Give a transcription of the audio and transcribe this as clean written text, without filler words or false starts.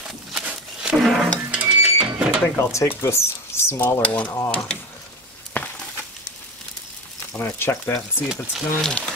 I think I'll take this smaller one off. I'm going to check that and see if it's done.